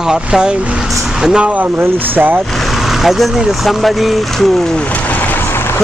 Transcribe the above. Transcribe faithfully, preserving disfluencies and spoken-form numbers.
Hard time, and now I'm really sad. I just need somebody to.